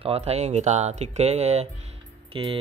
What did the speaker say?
Các bác thấy người ta thiết kế cái